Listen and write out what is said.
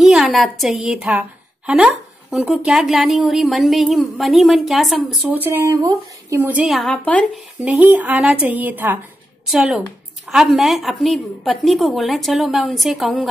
आना चाहिए था, है ना। उनको क्या ग्लानि हो रही मन में ही मन ही मन, क्या सोच रहे हैं वो कि मुझे यहाँ पर नहीं आना चाहिए था। चलो अब मैं अपनी पत्नी को बोल रहा, चलो मैं उनसे कहूंगा।